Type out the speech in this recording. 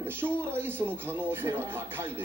将来その可能性は高い。